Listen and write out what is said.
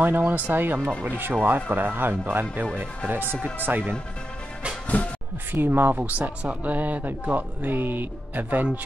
I want to say. I'm not really sure. I've got it at home, but I haven't built it. But it's a good saving. A few Marvel sets up there. They've got the Avengers.